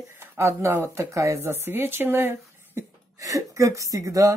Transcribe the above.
Одна вот такая засвеченная, как всегда.